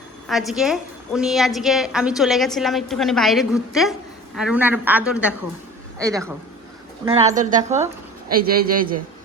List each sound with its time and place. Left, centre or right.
0.3 s a woman's voice: centre; by 9.0 s right